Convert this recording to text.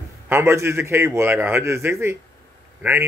How much is the cable? Like 160? 99.